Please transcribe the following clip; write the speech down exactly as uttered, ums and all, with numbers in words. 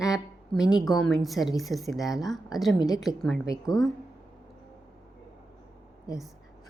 App many government services ಇದೆ ಅಲ್ಲ, ಅದರ ಮೇಲೆ ಕ್ಲಿಕ್ ಮಾಡಬೇಕು. ಎಸ್.